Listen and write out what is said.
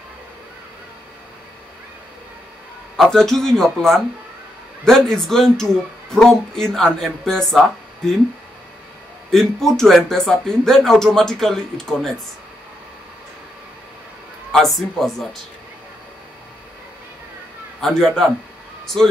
After choosing your plan, then it's going to prompt in an M-Pesa PIN. Input your M-Pesa PIN, then automatically it connects. As simple as that. And you are done. So